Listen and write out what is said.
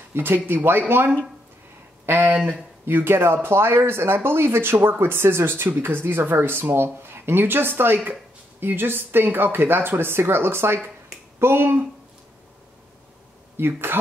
You take the white one and you get pliers, and I believe it should work with scissors too because these are very small. And you just think, okay, that's what a cigarette looks like. Boom. You cut.